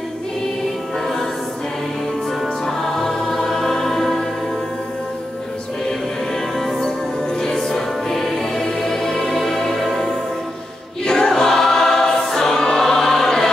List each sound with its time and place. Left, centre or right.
2.6 s music: centre
7.4 s music: centre
11.1 s choir: centre